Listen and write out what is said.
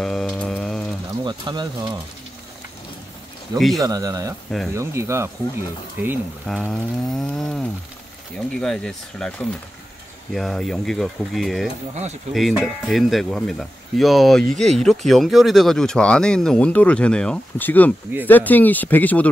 나무가 타면서 연기가 나잖아요. 네. 그 연기가 고기에 배이는 거예요. 아. 연기가 이제 슬 날 겁니다. 야, 이 연기가 고기에 하나씩 배운다고 합니다. 이야, 이게 이렇게 연결이 돼가지고 저 안에 있는 온도를 재네요. 지금 세팅이 125도로.